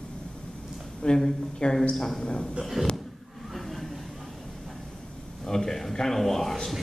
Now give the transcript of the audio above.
Whatever Carrie was talking about. Okay, I'm kind of lost.